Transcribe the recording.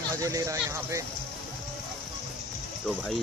मजे ले रहा है यहाँ पे। तो भाई।